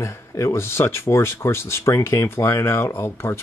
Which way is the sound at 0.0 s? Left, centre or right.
Left.